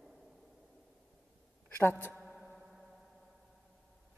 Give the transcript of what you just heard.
Stadt.